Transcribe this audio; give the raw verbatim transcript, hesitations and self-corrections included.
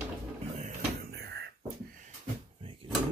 And there. Make it.